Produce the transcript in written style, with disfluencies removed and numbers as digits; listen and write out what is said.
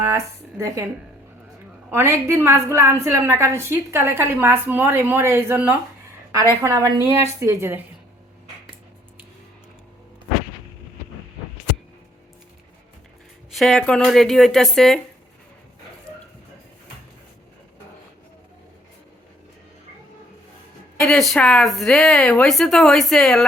মাছ দেখেন, অনেকদিন মাছগুলো আনছিলাম না, কারণ শীতকালে খালি মাছ মরে মরে এই জন্য। আর এখন আবার নিয়ে আসছি, এই যে দেখেন। সে এখনো রেডি হইতেছে। রে সাজ রে, হইছে তো হইছে।